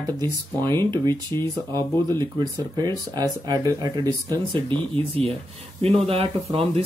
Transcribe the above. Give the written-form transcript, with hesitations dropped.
At this point, which is above the liquid surface as at a distance d is here. We know that from this